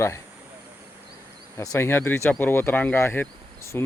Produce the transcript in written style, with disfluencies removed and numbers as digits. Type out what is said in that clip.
आहे. या सह्याद्रीच्या पर्वतरांगा आहेत.